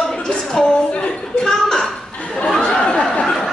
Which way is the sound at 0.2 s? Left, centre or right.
Centre.